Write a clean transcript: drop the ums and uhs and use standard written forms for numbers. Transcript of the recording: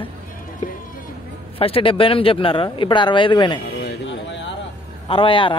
First 78 చెప్పినారు, ఇప్పుడు 65 పోయినాయి. 66.